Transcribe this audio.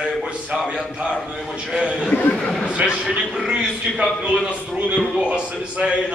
Посяв янтарною очей. Священні бризки капнули на струни рудого Самі Зейна.